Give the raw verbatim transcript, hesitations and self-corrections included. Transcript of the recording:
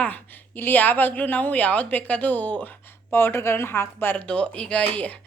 ಇಲ್ಲಿ ಯಾವಾಗಲೂ ನಾವು ಯಾವ್ದು ಬೇಕಾದರೂ ಪೌಡ್ರ್ಗಳನ್ನ ಹಾಕಬಾರ್ದು. ಈಗ.